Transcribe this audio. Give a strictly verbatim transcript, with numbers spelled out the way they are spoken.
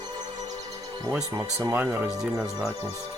Ось максимальна роздільна здатність.